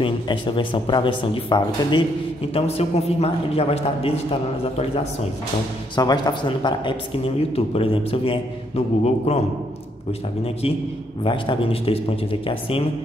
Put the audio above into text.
Esta versão para a versão de fábrica dele. Então, se eu confirmar, ele já vai estar desinstalando as atualizações. Então, só vai estar funcionando para apps que nem o YouTube. Por exemplo, se eu vier no Google Chrome, vou estar vindo aqui, vai estar vindo os três pontinhos aqui acima.